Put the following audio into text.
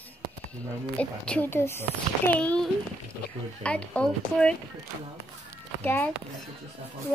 To the stain at over that.